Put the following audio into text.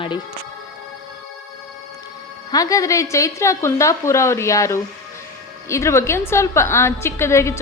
ಮಾಡಿ. ಹಾಗಾದರೆ ಚೈತ್ರ ಕುಂದಾಪುರ ಅವರು ಯಾರು? ಇದ್ರ ಬಗ್ಗೆ ಒಂದು ಸ್ವಲ್ಪ ಚಿಕ್ಕದಾಗಿ.